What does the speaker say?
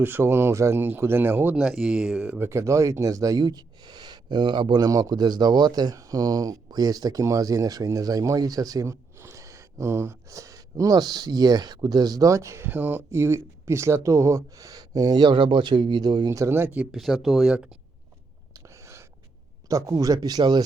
Що воно вже нікуди не годне і викидають, не здають, або нема куди здавати. Бо є такі магазини, що й не займаються цим. У нас є куди здати. І після того, я вже бачив відео в інтернеті, після того, як таку вже після.